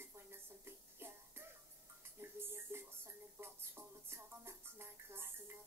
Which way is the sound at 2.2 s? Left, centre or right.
Right.